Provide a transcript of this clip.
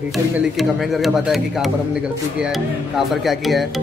Detail में लिख के कमेंट करके बताया कि कहाँ पर हमने गलती किया है, कहाँ पर क्या किया है।